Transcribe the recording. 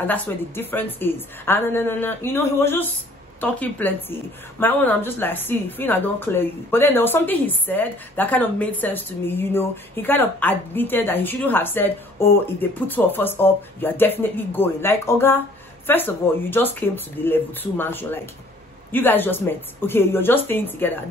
And that's where the difference is. And no, you know, he was just talking plenty. My own, I'm just like, see, Phyna, don't clear you. But then there was something he said that kind of made sense to me, you know. He kind of admitted that he shouldn't have said, oh, if they put two of us up, you are definitely going. Like, Oga, first of all, you just came to the level 2 mansion, like, you guys just met, okay? You're just staying together.